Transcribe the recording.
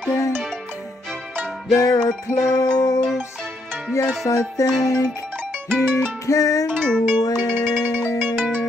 There are clothes, yes, I think he can wear.